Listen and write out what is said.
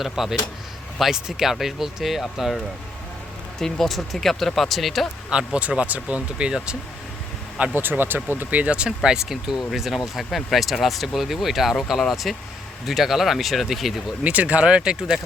পাবেন 22 থেকে 28 বলতে আপনার 3 বছর থেকে আপনারা পাচ্ছেন এটা 8 বছর বাচ্চার পর্যন্ত পেয়ে যাচ্ছেন, 8 বছর বাচ্চার পর্যন্ত পেয়ে যাচ্ছেন। প্রাইস কিন্তু রিজনেবল থাকবে, আমি প্রাইসটা লাস্টে বলে দেবো। এটা আরও কালার আছে, দুইটা কালার আমি সেটা দেখিয়ে দেবো। নিচের ঘাড়াটা একটু দেখা।